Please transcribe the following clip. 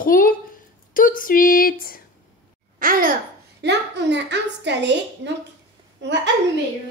Retrouve tout de suite. Alors, là, on a installé, donc on va allumer.